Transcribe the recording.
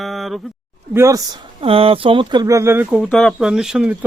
রফিক বিয়ার্স, চমৎকার ব্লাড লাইনের কবুতর আপনারা নিঃসন্দেহে নিতে।